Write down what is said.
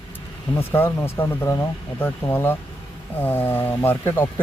नमस्कार, नमस्कार मित्रांनो. आता एक तुम्हाला मार्केट.